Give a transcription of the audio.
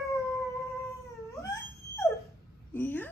Yeah.